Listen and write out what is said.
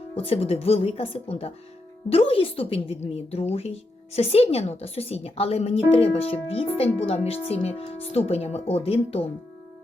Оце буде велика секунда. Другий ступінь від мі, другий. Сусідня нота, сусідня, але мені треба, щоб відстань була між цими ступенями один тон.